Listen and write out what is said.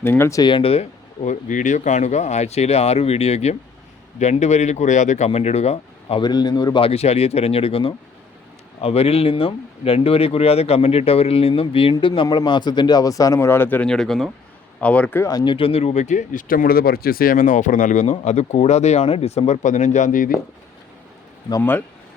നിങ്ങൾ ചെയ്യേണ്ടത് വീഡിയോ കാണുക. ആഴ്ചയിലെ 6 വീഡിയോയ്ക്കും 2 വരിയിൽ കുറയാതെ കമന്റ് ഇടുക. അവരിൽ നിന്നും ഒരു ഭാഗ്യശാലിയെ തിരഞ്ഞെടുക്കുന്നു. അവരിൽ നിന്നും 2 വരി കുറയാതെ കമന്റ് ഇട്ടവരിൽ നിന്നും വീണ്ടും നമ്മൾ മാസത്തിന്റെ അവസാനം ഒരാളെ തിരഞ്ഞെടുക്കുന്നു. അവർക്ക് 501 രൂപയ്ക്ക് ഇഷ്ടമുള്ളത് പർച്ചേസ് ചെയ്യാമെന്ന ഓഫർ നൽകുന്നു. അത് കൂടാതെയാണ് ഡിസംബർ 15-ാം തീയതി നമ്മൾ